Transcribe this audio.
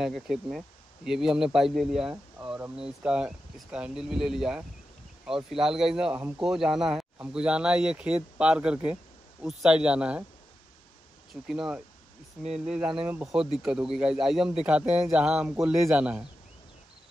के खेत में। ये भी हमने पाइप ले लिया है और हमने इसका हैंडल भी ले लिया है। और फिलहाल गाइस ना हमको जाना है ये खेत पार करके उस साइड जाना है, क्योंकि ना इसमें ले जाने में बहुत दिक्कत होगी गाइस। आइए हम दिखाते हैं जहाँ हमको ले जाना है।